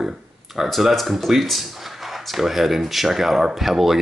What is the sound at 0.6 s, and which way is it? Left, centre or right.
Speech, centre.